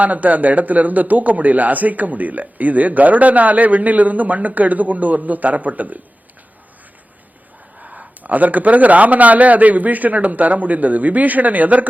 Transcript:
அந்த இடத்திலிருந்து தூக்க முடியல, அசைக்க முடியல. இது கருடனாலே விண்ணிலிருந்து மண்ணுக்கு எடுத்துக்கொண்டு வந்து தரப்பட்டது. அதற்கு பிறகு ராமனாலே அதை விபீஷணனிடம் தர முடிந்தது. விபீஷணன் எதற்கு